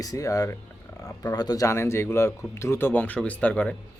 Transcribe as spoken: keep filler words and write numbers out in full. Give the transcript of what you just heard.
আর আপনারা হয়তো জানেন যে এগুলো খুব দ্রুত বংশ বিস্তার করে।